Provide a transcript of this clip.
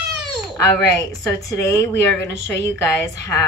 All right, so today we are going to show you guys how